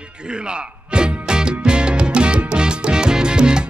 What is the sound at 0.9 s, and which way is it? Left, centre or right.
Music, right.